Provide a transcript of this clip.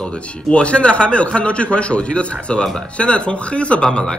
Note 7。我现在还没有看到这款手机的彩色版本，现在从黑色版本来。